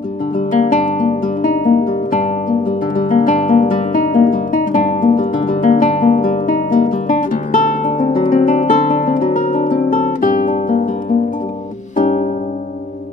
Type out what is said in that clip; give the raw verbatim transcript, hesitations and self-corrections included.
(no speech)